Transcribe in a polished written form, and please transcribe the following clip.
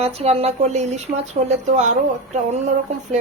মাছ রান্না করলে, ইলিশ মাছ হলে তো আরও একটা অন্যরকম।